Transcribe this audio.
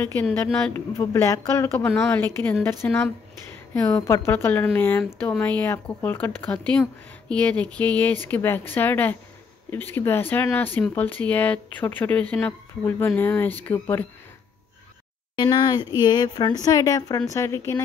के अंदर ना वो ब्लैक कलर का बना हुआ है, लेकिन अंदर से ना पर्पल कलर में है। तो मैं ये आपको खोल कर दिखाती हूँ। ये देखिए, ये इसकी बैक साइड है। इसकी बैक साइड ना सिंपल सी है, छोटे छोटे से ना फूल बने हुए हैं इसके ऊपर। ये ना ये फ्रंट साइड है, फ्रंट साइड की ना।